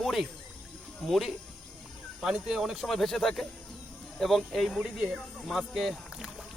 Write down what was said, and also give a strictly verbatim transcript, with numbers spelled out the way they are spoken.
মুড়ি মুড়ি পানিতে অনেক সময় ভেসে থাকে এবং এই মুড়ি দিয়ে মাছকে।